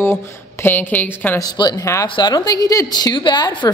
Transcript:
Pancakes kind of split in half, so I don't think he did too bad for